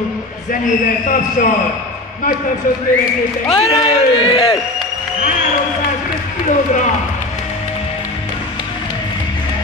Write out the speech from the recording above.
Zenével tapsal! Nagy tapsot kérek szépen! Hajrá, Jani! 305 kg!